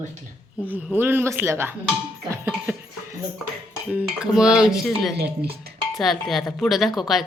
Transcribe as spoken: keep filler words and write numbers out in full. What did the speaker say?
बसलं. उलून बसलं का? काय बघ. हं, खमंग शिजलं. शिजल्यात नुसतं. चालतंय, आता पुढं दाखव काय.